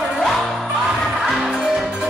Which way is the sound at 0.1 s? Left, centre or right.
Centre.